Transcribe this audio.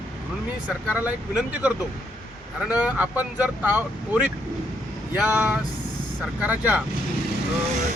म्हणून मी सरकारला एक विनंती करतो, कारण आपण जर त्वरित या सरकाराच्या